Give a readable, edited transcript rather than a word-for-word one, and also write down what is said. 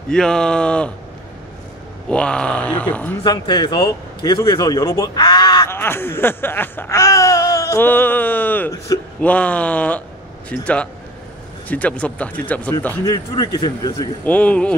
이야. 와. 이렇게 문 상태에서 계속해서 여러 번. 아! 와, 진짜, 진짜 무섭다. 진짜 무섭다. 비닐 뚫을 게 됩니다, 지금. 오.